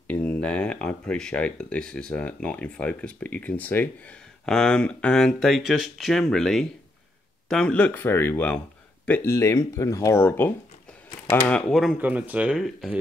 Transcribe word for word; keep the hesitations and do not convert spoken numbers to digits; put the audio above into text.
in there. I appreciate that this is uh, not in focus, but you can see. Um, and they just generally don't look very well. Bit limp and horrible. Uh, what I'm gonna do